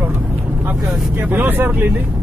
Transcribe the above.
आपका क्या विनोद सर ले ली।